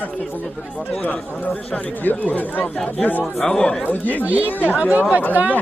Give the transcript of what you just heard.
Діти, а ви батькам.